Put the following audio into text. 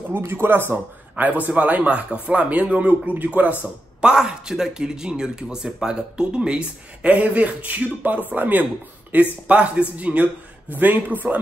Clube de coração. Aí você vai lá e marca: Flamengo é o meu clube de coração. Parte daquele dinheiro que você paga todo mês é revertido para o Flamengo. Parte desse dinheiro vem para o Flamengo.